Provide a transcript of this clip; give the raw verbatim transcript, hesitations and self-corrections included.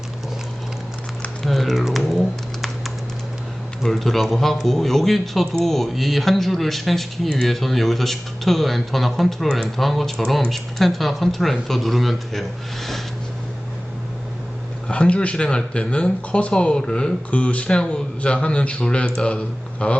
Hello World라고 하고 여기서도 이 한 줄을 실행시키기 위해서는 여기서 Shift Enter나 Control Enter 한 것처럼 Shift Enter나 Control Enter 누르면 돼요. 한 줄 실행할 때는 커서를 그 실행하고자 하는 줄에다가.